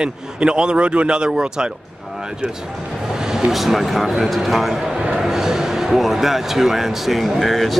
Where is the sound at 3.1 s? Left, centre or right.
Centre.